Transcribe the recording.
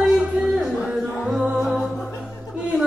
いけれど。今。